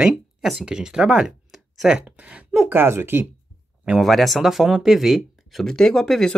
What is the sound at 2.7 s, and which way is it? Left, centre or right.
Speech, right.